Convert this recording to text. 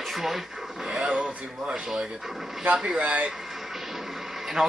Troy? Yeah, a little too much like it. Copyright. And